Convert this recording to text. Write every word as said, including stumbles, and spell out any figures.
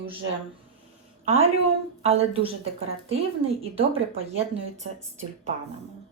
Вже аліум, але дуже декоративний і добре поєднується з тюльпанами.